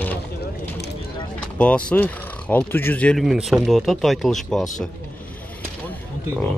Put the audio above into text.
Баасы 650 000 сом деп атат, айтылыш баасы.